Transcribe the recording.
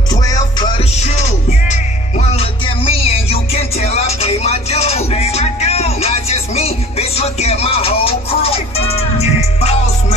12 for the shoes. One look at me and you can tell I pay my dues. Not just me, bitch, look at my whole crew. Boss.